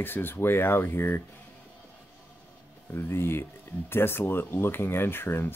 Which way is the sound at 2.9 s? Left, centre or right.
Left.